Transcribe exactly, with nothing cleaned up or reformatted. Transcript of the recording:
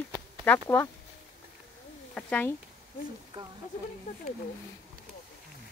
抱っこはあっちゃんいい？そっか。あそこに来た。